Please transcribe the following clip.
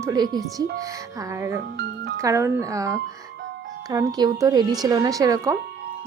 রেখেছি। আর কারণ কারণ কেউ তো রেডি ছিল না সেরকম।